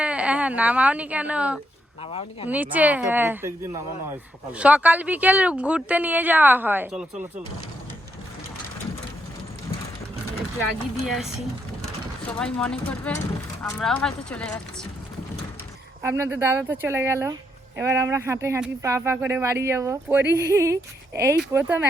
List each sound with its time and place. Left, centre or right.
0.0 s a woman's voice: centre
2.0 s speech: centre
2.5 s speech: centre
12.3 s speech: centre
16.0 s speech: centre